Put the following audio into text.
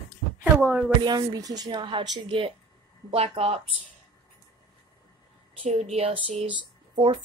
Hello everybody, I'm going to be teaching you how to get Black Ops 2 DLCs for